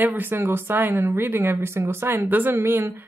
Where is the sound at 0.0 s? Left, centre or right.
Right.